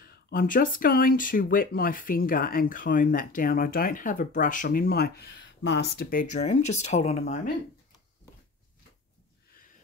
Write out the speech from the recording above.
I'm just going to wet my finger and comb that down. I don't have a brush. I'm in my master bedroom. Just hold on a moment.